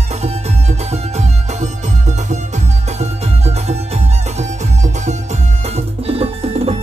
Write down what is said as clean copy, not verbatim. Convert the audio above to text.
(no speech)